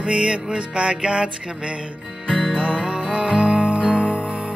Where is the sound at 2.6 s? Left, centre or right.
Right.